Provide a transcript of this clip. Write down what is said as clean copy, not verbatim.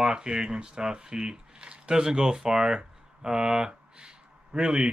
Walking and stuff. He doesn't go far. Really.